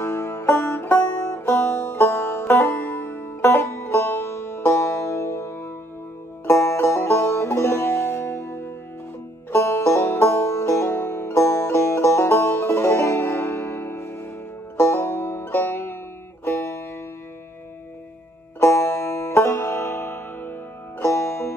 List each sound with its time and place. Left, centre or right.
0.0 s music: left
18.6 s music: left